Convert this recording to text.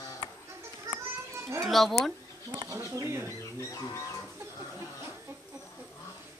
লবণ।